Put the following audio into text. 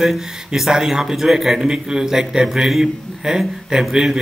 है, ये सारे यहाँ पे जो academic like temporary है, टेम्परेरी।